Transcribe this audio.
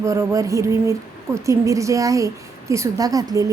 बरोबर हिरवी कोथिंबीर जी आहे तीसुद्धा घातलेली.